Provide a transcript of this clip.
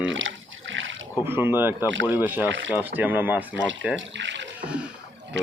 খুব সুন্দর একটা পরিবেশে আজকে আসছি আমরা মাছ মারতে। তো।